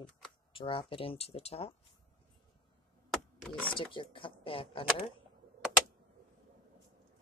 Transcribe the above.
Drop it into the top. You stick your cup back under.